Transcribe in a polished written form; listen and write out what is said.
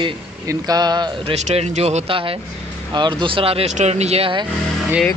इनका रेस्टोरेंट जो होता है। और दूसरा रेस्टोरेंट यह है, ये।